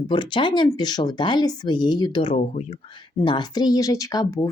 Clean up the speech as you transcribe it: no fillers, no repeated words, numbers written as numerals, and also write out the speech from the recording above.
Бурчанням пішов далі своєю дорогою. Настрій їжачка був.